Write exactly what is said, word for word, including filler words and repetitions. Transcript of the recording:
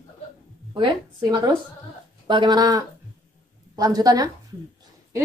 Oke, simak terus bagaimana lanjutannya. Ini.